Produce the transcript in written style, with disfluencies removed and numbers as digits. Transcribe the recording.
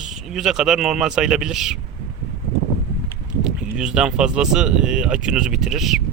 100'e kadar normal sayılabilir. 100'den fazlası akünüzü bitirir.